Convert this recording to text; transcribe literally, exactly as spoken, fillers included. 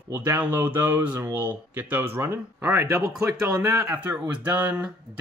We'll download those and we'll get those running. All right, double clicked on that after it was done.